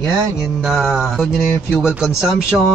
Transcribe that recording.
Yan, yun na yung fuel consumption.